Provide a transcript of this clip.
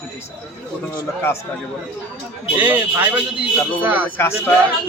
প্রথমে হলো কাজ কাকে বলে, তারপর বললো যে কাজটা।